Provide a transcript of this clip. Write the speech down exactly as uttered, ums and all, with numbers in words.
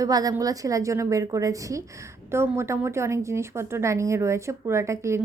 ওই বাদামগুলো ছেলার জন্য বের করেছি। তো মোটামুটি অনেক জিনিসপত্র ডাইনিংয়ে রয়েছে, পুরাটা ক্লিন।